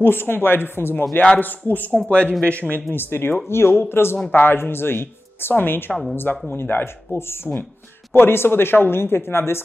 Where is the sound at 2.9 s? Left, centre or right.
Left.